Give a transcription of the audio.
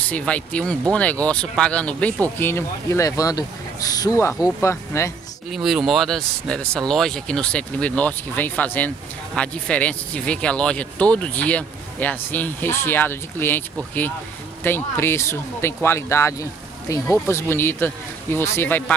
Você vai ter um bom negócio pagando bem pouquinho e levando sua roupa, né? Limoeiro Modas, né? Dessa loja aqui no centro de Limoeiro Norte, que vem fazendo a diferença de ver que a loja todo dia é assim, recheada de cliente, porque tem preço, tem qualidade, tem roupas bonitas e você vai pagar.